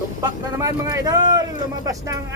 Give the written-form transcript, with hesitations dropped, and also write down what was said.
Tumpak na naman mga idol. Lumabas na ang